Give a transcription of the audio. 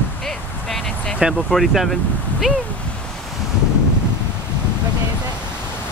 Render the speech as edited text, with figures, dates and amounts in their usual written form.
It is. It's a very nice day. Temple 47. Woo! What day is it?